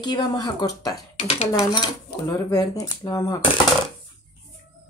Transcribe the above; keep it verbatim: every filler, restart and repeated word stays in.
Aquí vamos a cortar esta lana color verde, la vamos a cortar.